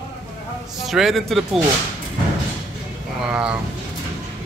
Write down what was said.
Straight into the pool. Wow.